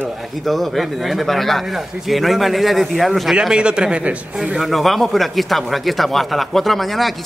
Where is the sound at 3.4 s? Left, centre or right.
Centre.